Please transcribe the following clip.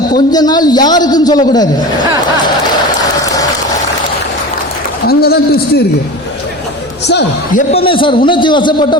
கொஞ்ச நாள் யாருக்குன்னு சொல்லக்கூடாது. அங்கதான் ட்விஸ்ட் இருக்கு சார். எப்பவுமே சார் உணர்ச்சி வசப்பட்ட.